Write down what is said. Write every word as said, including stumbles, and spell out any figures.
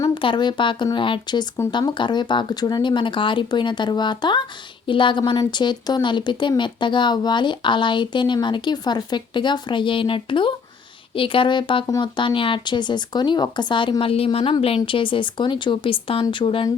కరివేపాకును యాడ్ చేసుకుంటాము. కరివేపాకు చూడండి, మనకు ఆరిపోయిన తర్వాత ఇలాగ మనం చేత్తో నలిపితే మెత్తగా అవ్వాలి. అలా అయితేనే మనకి పర్ఫెక్ట్గా ఫ్రై అయినట్లు. ఈ కరివేపాకు మొత్తాన్ని యాడ్ చేసేసుకొని ఒక్కసారి మళ్ళీ మనం బ్లెండ్ చేసేసుకొని చూపిస్తాను చూడండి.